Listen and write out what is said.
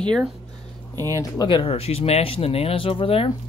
Here, and look at her. She's mashing the nanas over there.